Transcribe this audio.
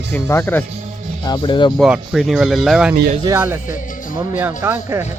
ભાકરા છે. આપણે તો બોટ કોઈની ઓલે લેવાની છે, હાલે છે. મમ્મી આમ કાં કરે છે.